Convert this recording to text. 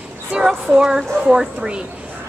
0443.